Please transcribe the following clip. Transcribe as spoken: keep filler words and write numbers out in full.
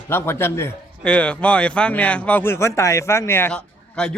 ลำขอนแก่นดิ เออบอกให้ฟังเนี่ยเว้าพื้นคนตายให้ฟังเนี่ย ก็ก็